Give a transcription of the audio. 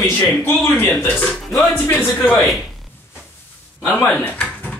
Помещаем колу и ментос. Ну а теперь закрываем. Нормально.